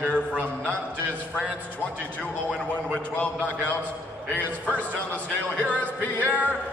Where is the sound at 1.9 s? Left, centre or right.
Left.